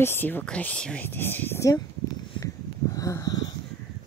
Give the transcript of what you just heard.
Красиво, красиво здесь везде.